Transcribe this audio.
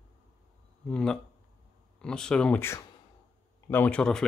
No, no se ve mucho. Da mucho reflejo.